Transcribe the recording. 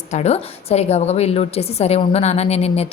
సరే గబగబా ఇల్లు ఊడ్చేసి, సరే ఉండు నాన్న నేను నిన్ను.